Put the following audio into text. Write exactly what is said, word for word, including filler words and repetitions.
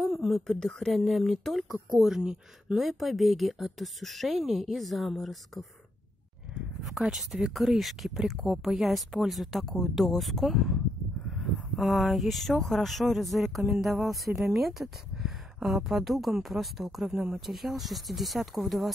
Мы предохраняем не только корни, но и побеги от осушения и заморозков. В качестве крышки прикопа я использую такую доску. А, еще хорошо зарекомендовал себя метод по дугам, просто укрывной материал, шестидесятку в два.